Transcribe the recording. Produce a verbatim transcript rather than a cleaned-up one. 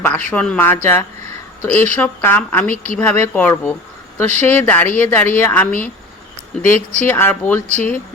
বাসন মাজা, তো এসব কাম আমি কিভাবে করব। তো সে দাঁড়িয়ে দাঁড়িয়ে আমি দেখছি আর বলছি।